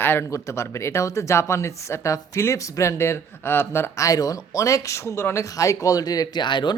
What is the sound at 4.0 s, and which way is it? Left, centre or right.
Speech, left.